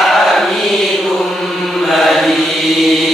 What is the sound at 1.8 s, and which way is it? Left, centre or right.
Mantra, centre.